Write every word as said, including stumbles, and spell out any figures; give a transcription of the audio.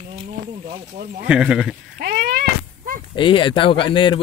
Iya, tahu kak Ner.